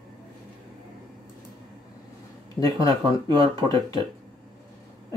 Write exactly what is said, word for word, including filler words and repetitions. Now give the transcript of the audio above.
দেখুন এখন U R protected.